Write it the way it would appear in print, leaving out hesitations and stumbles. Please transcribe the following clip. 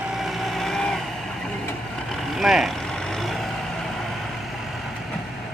แน่